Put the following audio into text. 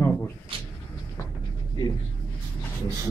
آورد.